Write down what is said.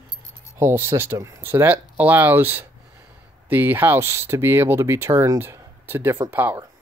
Whole system. So that allows the house to be able to be turned to different power.